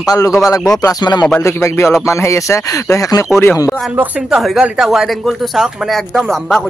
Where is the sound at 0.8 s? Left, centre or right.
Left.